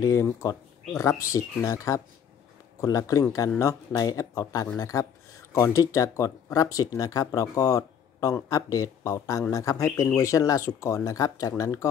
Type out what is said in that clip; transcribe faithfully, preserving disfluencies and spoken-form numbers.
ลืมกดรับสิทธิ์นะครับ คนละครึ่งกันเนาะในแอปเป๋าตังค์นะครับ ก่อนที่จะกดรับสิทธิ์นะครับ เราก็ต้องอัปเดตเป๋าตังค์นะครับ ให้เป็นเวอร์ชันล่าสุดก่อนนะครับ จากนั้นก็